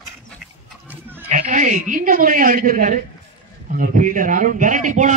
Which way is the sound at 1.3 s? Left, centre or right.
Right.